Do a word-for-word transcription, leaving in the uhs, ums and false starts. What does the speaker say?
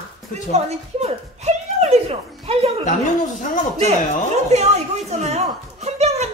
그러니까 완전 힘을 활력을 내주는 활력을. 남녀노소 상관없잖아요. 네, 그런데요, 이거 있잖아요. 한 병 한